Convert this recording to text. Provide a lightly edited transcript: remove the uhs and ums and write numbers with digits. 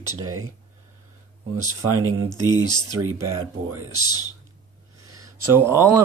Today was finding these three bad boys. So all